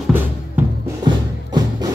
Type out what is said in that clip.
(no speech)